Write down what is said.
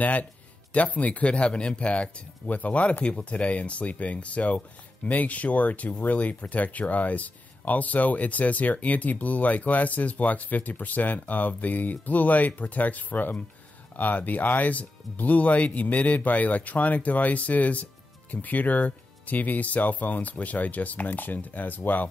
That definitely could have an impact with a lot of people today in sleeping. So make sure to really protect your eyes. Also, it says here, anti-blue light glasses blocks 50% of the blue light, protects from the eyes. Blue light emitted by electronic devices, computer, TV, cell phones, which I just mentioned as well.